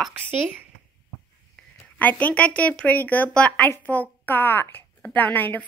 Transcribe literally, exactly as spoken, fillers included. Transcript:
Roxy. I think I did pretty good, but I forgot about ninety.